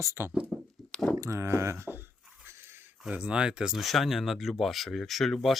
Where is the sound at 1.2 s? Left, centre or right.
Right.